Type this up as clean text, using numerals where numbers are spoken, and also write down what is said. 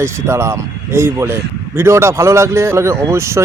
সীতারাম। এই বলে ভিডিওটা ভালো লাগলে অবশ্যই।